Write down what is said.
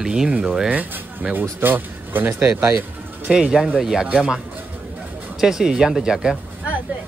Lindo, ¿eh? Me gustó con este detalle. 这一样的价格吗？这是一样的价格。啊，对。